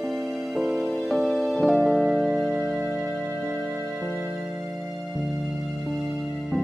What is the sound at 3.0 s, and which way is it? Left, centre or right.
Music, right.